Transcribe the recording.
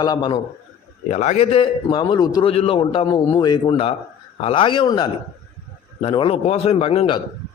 మనం ఎలాగైతే మామూలు ఉత్తు రోజుల్లో ఉంటామో ఉమ్ము వేయకుండా అలాగే ఉండాలి. దానివల్ల ఉపవాసం ఏం భంగం కాదు.